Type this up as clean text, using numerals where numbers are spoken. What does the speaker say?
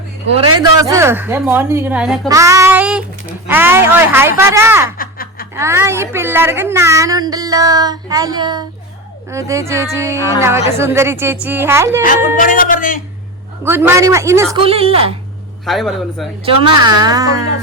കൊറേ ദിവസം. Hi hi, ഓയ് ഹായ് പറ. ആ, ഈ പിള്ളേർക്ക് നാനുണ്ടല്ലോ. ഹലോ ഉദയ ചേച്ചി, നമുക്ക് സുന്ദരി ചേച്ചി, hello, good morning. ഇന്ന് സ്കൂളിലില്ല? ഹായ് പറയുന്നു സാർ. ചുമ. ആ.